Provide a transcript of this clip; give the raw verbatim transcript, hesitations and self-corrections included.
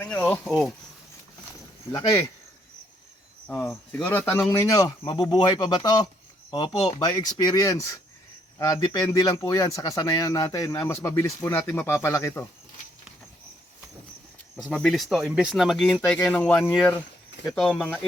Nyo, oh, oh. Laki. Oh, siguro tanong ninyo, mabubuhay pa ba to? Opo, by experience. Ah, depende lang po yan sa kasanayan natin. Ah, mas mabilis po natin mapapalaki to. Mas mabilis to. Imbes na maghihintay kayo ng one year, ito mga.